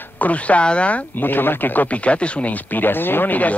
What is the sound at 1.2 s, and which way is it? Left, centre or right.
Speech, left.